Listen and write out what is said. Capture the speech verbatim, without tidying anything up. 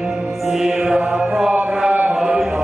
ที่รักเพราะพระบริ